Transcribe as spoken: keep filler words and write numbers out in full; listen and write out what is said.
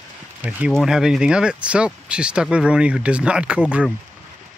But he won't have anything of it, so she's stuck with Roni, who does not co-groom.